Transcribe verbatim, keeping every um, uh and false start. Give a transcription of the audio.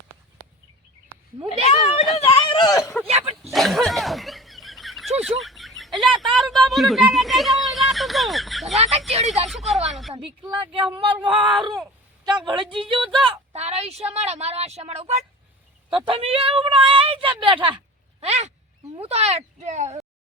હું બેઠો. ઓલું દાયરું. લે પણ શું શું? એટલે તારું બાબુ ટેકા ટેકા હોય રાતું તું. તો રાત જ ચેડી જાય, શું કરવાનું તને? બીક લાગે અમાર મારું ત્યાં ભળજી ગયું તો. તારો ઈશા માળો, મારો આશા માળો ઉપર. તો તમે એવું પણ આયા છે બેઠા. હે, હું તો.